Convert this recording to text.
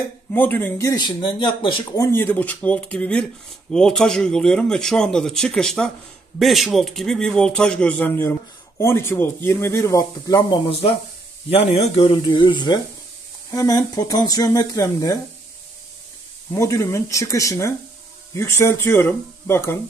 Modülün girişinden yaklaşık 17,5 volt gibi bir voltaj uyguluyorum ve şu anda da çıkışta 5 volt gibi bir voltaj gözlemliyorum. 12 volt 21 wattlık lambamız da yanıyor görüldüğü üzere. Hemen potansiyometremde modülümün çıkışını yükseltiyorum. Bakın.